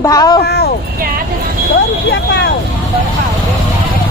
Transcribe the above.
भाव? 100 रुपया पाव.